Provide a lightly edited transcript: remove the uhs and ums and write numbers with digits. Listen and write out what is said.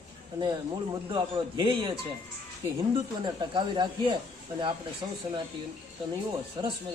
અને મૂળ મુદ્દો આપણો ધ્યેય એ છે કે હિન્દુત્વને ટકાવી રાખીએ અને આપણે સૌ સનાતનીઓ સરસ.